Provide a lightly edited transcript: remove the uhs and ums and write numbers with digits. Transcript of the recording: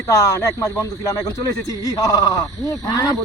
এক মাস বন্ধ ছিলাম, এখন চলে এসেছি।